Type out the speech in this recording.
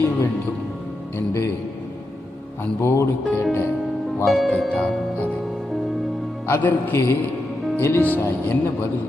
வேண்டும் என்று அன்போடு கேட்ட வார்த்தை தான் அது. அதற்கு எலிசா என்ன பதில்?